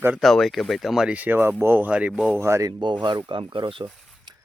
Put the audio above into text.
કરતા હોય કે ભાઈ, તમારી સેવા બહુ સારી, બહુ સારી ને બહુ સારું કામ કરો છો.